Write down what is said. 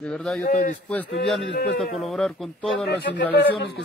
De verdad, yo estoy dispuesto, ya me dispuesto a colaborar con todas las indagaciones que